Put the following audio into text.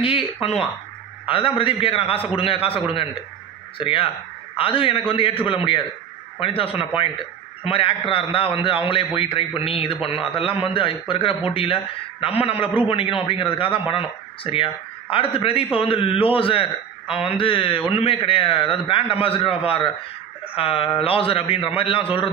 பண்ணுவான். அதுதான் பிரதீப் கேட்குறான், காசை கொடுங்க காசை கொடுங்கன்ட்டு. சரியா? அதுவும் எனக்கு வந்து ஏற்றுக்கொள்ள முடியாது. வனிதா சொன்ன பாயிண்ட், இந்த மாதிரி ஆக்டராக இருந்தால் வந்து அவங்களே போய் ட்ரை பண்ணி இது பண்ணணும். அதெல்லாம் வந்து இப்போ இருக்கிற போட்டியில் நம்ம நம்மளை ப்ரூவ் பண்ணிக்கணும் அப்படிங்கிறதுக்காக தான் பண்ணணும். சரியா? அடுத்து பிரதீப்பை வந்து லோசர், அவன் வந்து ஒன்றுமே கிடையாது, அதாவது brand ambassador of R லாசர் அப்படின்ற மாதிரிலாம் சொல்கிறது.